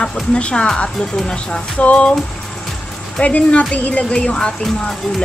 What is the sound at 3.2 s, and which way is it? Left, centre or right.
Speech, left.